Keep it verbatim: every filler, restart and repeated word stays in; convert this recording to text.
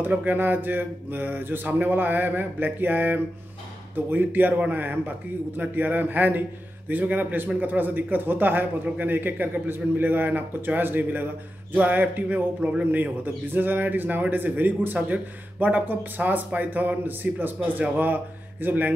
मतलब कहना जो जो सामने वाला आई I am है, ब्लैकी आई I am, तो वही T R one I I M, बाकी उतना T R I am है नहीं। तो इसमें कहना प्लेसमेंट का थोड़ा सा दिक्कत होता है, मतलब कहना एक एक करके प्लेसमेंट मिलेगा एंड आपको चॉइस नहीं मिलेगा। जो आई I F T में वो प्रॉब्लम नहीं होगा। तो business analytics now it is a very good subject, but आपको S A S, Python, C plus plus, Java ये सब लैंग्वेज।